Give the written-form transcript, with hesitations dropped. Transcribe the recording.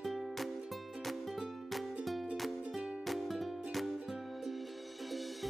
(no speech)